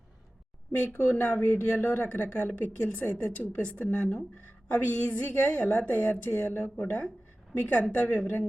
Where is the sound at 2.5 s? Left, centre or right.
Left.